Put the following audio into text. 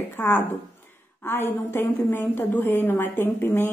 Mercado. Ai, não tem pimenta do reino, mas tem pimenta.